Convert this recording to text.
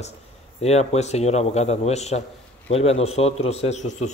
Ea pues, Señora abogada nuestra, vuelve a nosotros esos tus